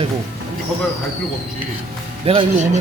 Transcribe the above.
굳이 거기까지 갈 필요가 없지. 내가 일로 오면.